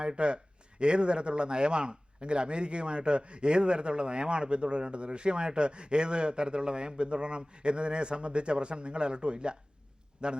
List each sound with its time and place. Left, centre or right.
0.0 s a man's voice: right